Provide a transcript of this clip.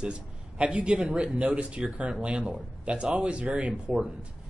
Have you given written notice to your current landlord? That's always very important.